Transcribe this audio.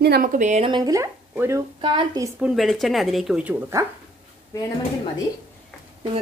ഇനി നമുക്ക് വേണമെങ്കിൽ ഒരു 1/4 ടീസ്പൂൺ വെളിച്ചെണ്ണ അതിലേക്ക് ഒഴിച്ചു കൊടുക്കാം. വേണമെങ്കിൽ മതി.